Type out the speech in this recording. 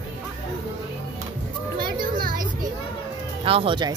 Where do my ice cream? I'll hold your ice.